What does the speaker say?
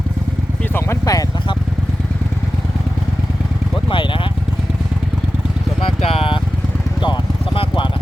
ปี 2008 นะครับ รถใหม่นะฮะ ส่วนมากจะ จอดซะมากกว่านะ